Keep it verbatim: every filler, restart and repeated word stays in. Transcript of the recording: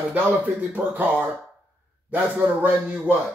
A dollar fifty per car. That's gonna run you what?